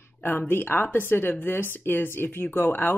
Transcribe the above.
The opposite of this is if you go out.